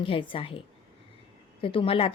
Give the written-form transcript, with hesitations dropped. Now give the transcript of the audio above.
घ्यायचं आहे. तर तुम्हाला.